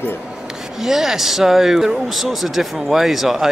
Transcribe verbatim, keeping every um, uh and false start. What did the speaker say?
Yeah, so there are all sorts of different ways I